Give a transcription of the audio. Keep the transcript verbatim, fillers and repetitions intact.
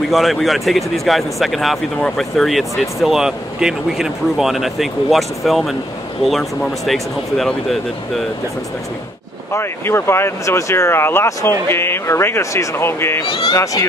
We got to we got to take it to these guys in the second half. Even though we're up by thirty, it's it's still a game that we can improve on, and I think we'll watch the film and we'll learn from our mistakes, and hopefully that'll be the, the, the difference next week. All right, Hubert Buydens, it was your uh, last home game, or regular season home game. Now I see you.